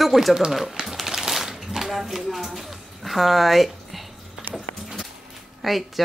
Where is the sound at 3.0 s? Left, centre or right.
Centre.